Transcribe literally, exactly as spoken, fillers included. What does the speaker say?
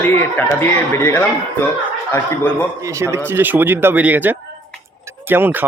Tata দিয়ে বেরিয়ে গেলাম। তো আর কি বলবো, এসে দেখছি যে শুভজিৎ দাও বেরিয়ে গেছে। কেমন খাওয়া।